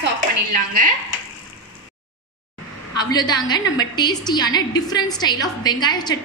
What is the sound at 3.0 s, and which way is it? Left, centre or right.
A woman's voice, centre.